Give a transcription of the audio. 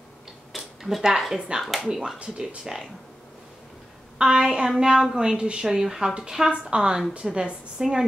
But that is not what we want to do today. I am now going to show you how to cast on to this Singer